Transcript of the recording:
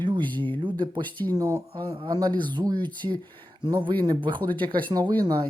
Ілюзії. Люди постійно аналізують ці новини. Виходить якась новина.